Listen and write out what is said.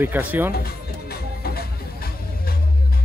Ubicación.